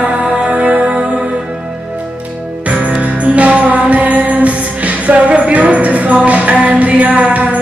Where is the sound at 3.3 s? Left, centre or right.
Right.